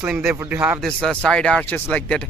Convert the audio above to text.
They would have this side arches like that.